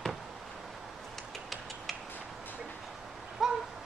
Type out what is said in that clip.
Polly.